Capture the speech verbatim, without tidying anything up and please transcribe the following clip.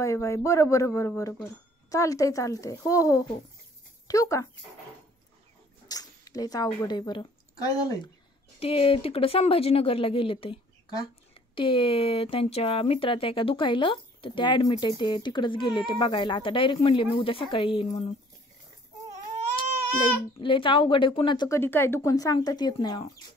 Bye bye. बरं बरं बरं बरं बरं, चालतंय चालतंय. हो हो हो, ठेवू का? लयच अवघड आहे बरं. काय झालंय? ते तिकडं संभाजीनगरला गेले ते. का? ते त्यांच्या मित्राचं एका दुखायलं तर ते ॲडमिट आहे, ते तिकडंच गेले ते बघायला. आता डायरेक्ट म्हणले मी उद्या सकाळी येईन म्हणून. लय लयच अवघड आहे, कुणाचं कधी काय दुखून सांगताच येत नाही अहो.